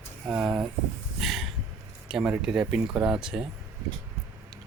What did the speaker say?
ক্যামেরাটি র্যাপিং করা আছে।